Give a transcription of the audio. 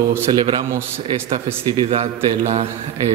Celebramos esta festividad de la